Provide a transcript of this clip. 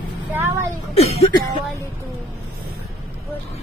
अस्सलाम वालेकुम।